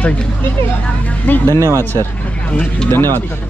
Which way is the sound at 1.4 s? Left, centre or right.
Left.